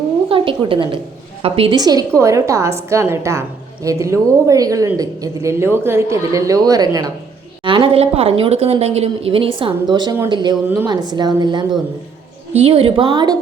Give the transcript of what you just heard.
കാട്ടിക്കൂട്ടുന്നുണ്ട്. അപ്പം ഇത് ശരിക്കും ഓരോ ടാസ്ക്കാണ് കേട്ടാ. ഏതിലോ വഴികളുണ്ട്, എതിലെല്ലോ കയറിയിട്ട് എതിലെല്ലോ ഇറങ്ങണം. ഞാനതെല്ലാം പറഞ്ഞു കൊടുക്കുന്നുണ്ടെങ്കിലും ഇവൻ ഈ സന്തോഷം കൊണ്ടില്ലേ ഒന്നും മനസ്സിലാവുന്നില്ല എന്ന് തോന്നുന്നു. ഈ ഒരുപാട്.